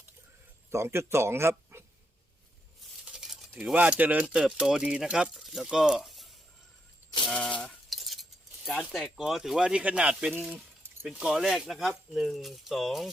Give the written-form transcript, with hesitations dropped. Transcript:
2.2 ครับ ถือว่าเจริญเติบโตดีนะครับ แล้วก็ การแตกกอถือว่านี่ขนาดเป็นกอแรกนะครับ1 2